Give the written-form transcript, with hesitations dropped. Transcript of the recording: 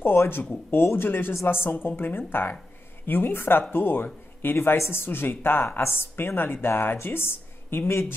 Código ou de legislação complementar. E o infrator, ele vai se sujeitar às penalidades e